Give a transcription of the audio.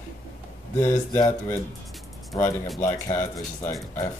This, that, with riding a black cat, which is like, I